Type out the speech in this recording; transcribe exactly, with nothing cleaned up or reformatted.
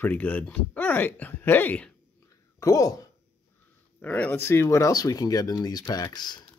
Pretty good. All right. Hey, cool. All right, let's see what else we can get in these packs.